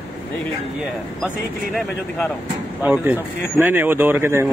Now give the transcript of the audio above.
देख लीजिए, ये है, बस यही क्लीन है मैं जो दिखा रहा हूँ। ओके, नहीं नहीं, वो दो रखे थे।